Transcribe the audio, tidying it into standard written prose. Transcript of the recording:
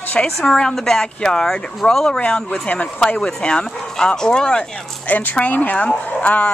Chase him around the backyard, roll around with him and play with him, and train him.